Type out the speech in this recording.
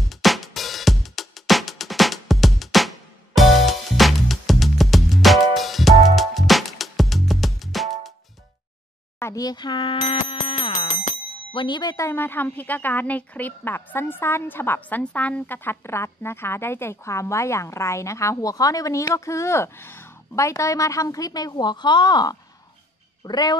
สวัสดีค่ะ วันนี้ใบเตยมาทำ Pick a Card ในคลิปแบบสั้นๆ ฉบับสั้นๆ กระทัดรัดนะคะ ได้ใจความว่าอย่างไรนะคะ หัวข้อในวันนี้ก็คือ ใบเตยมาทำคลิปในหัวข้อ เร็